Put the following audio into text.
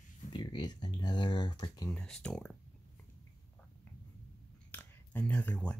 There is another freaking storm. Another one.